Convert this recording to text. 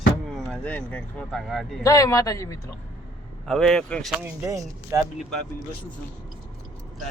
સમયમાં જઈને કંઈક સોતા કાઢી. જય માતાજી મિત્રો. હવે કંઈક સમય જઈને દાબેલી બાબેલી વસૂલ.